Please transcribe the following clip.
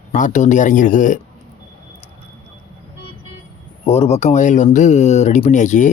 நாற்று வந்து இறங்கியிருக்கு. ஒரு பக்கம் வயல் வந்து ரெடி பண்ணியாச்சு.